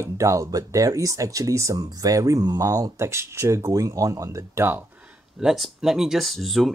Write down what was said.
Dull, but there is actually some very mild texture going on on the dial. Let me just zoom